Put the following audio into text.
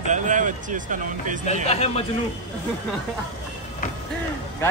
चल रहा है बच्ची, उसका नॉन फेस नहीं है। मजनू।